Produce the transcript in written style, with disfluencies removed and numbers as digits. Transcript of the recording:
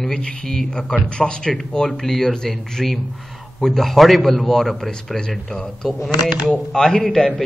In which he contrasted all pleasures and dream with the horrible war of his present. तो उन्होंने जो आखिरी time पे।